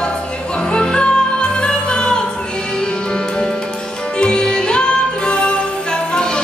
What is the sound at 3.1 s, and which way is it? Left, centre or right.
Music, centre.